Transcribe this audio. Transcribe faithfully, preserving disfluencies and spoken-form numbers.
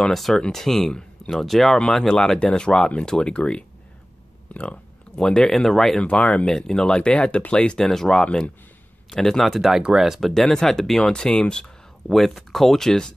On a certain team. You know, J R reminds me a lot of Dennis Rodman to a degree. You know, when they're in the right environment, you know, like they had to place Dennis Rodman, and it's not to digress, but Dennis had to be on teams with coaches.